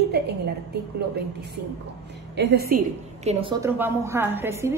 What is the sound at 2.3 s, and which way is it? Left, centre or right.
Speech, right.